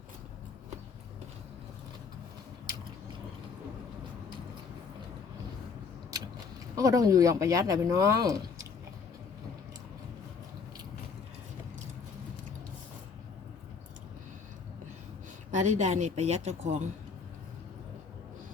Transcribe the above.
เขาก็ต้องอยู่อย่างประหยัดแหละพี่น้อง ปาริดานี่ประหยัดเจ้าของ